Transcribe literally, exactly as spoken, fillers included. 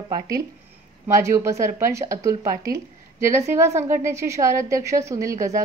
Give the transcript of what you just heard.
पाटील, माजी उपसरपंच अतुल पाटील, जनसेवा संघटनेचे शहर अध्यक्ष सुनील गजा.